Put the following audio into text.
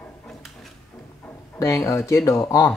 Đang ở chế độ on.